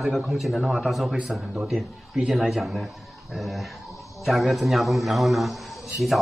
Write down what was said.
这个空气能的话，到时候会省很多电。毕竟来讲呢，加个增压泵，然后呢，洗澡。